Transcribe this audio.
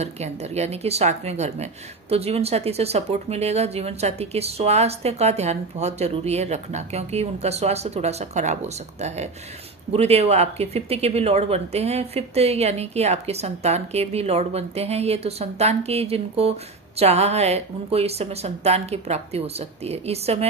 के अंदर, यानी कि सातवें घर में। तो जीवन साथी से सपोर्ट मिलेगा। जीवन साथी के स्वास्थ्य का ध्यान बहुत जरूरी है रखना, क्योंकि उनका स्वास्थ्य थोड़ा सा खराब हो सकता है। गुरुदेव आपके फिफ्थ के भी लॉर्ड बनते हैं। फिफ्थ यानी कि आपके संतान के भी लॉर्ड बनते हैं ये। तो संतान की जिनको चाह है उनको इस समय संतान की प्राप्ति हो सकती है। इस समय।